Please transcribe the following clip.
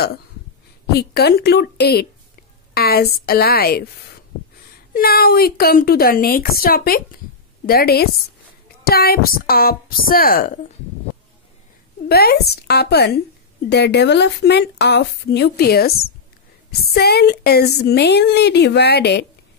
He concluded it as alive. Now we come to the next topic, that is types of cell. Based upon the development of nucleus, cell is mainly divided